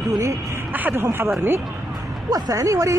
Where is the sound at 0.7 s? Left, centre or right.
Right.